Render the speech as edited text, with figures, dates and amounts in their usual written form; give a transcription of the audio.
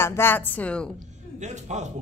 That's who. That's possible.